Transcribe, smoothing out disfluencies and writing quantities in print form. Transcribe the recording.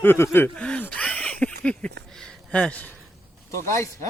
হ্যাঁ। তো গাইস।